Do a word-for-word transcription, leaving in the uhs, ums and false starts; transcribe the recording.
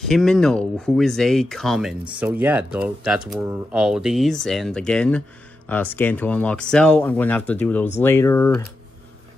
Himeno, who is a common. So yeah, though, that's where all these, and again, uh, scan to unlock cell. I'm going to have to do those later.